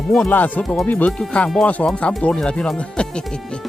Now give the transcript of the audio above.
มูลล่าสุดบอกว่ามีบึกอยู่ข้างบ่อสองสามตัวนี่แหละพี่น้อง